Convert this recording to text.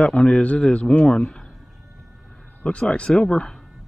That one is, it is worn. Looks like silver.